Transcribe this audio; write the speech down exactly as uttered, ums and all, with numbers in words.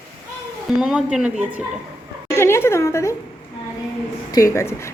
মোমোর জন্য দিয়েছি এটা। এটা নিয়েছো তো মমতাদি? ঠিক আছে।